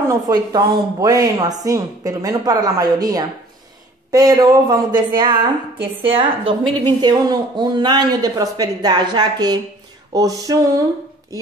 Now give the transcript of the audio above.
Não foi tão bueno assim, pelo menos para a maioria. Pero vamos desejar que seja 2021 um ano de prosperidade, já que Oxum.